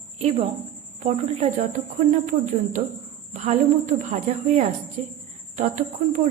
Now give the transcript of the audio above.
এবং পটলটা যতক্ষণ না পর্যন্ত ভালো মতো ভাজা হয়ে আসছে ততক্ষণ।